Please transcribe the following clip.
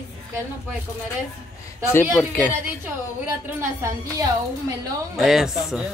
Que él no puede comer eso. Todavía le hubiera dicho, voy a traer una sandía o un melón. Eso.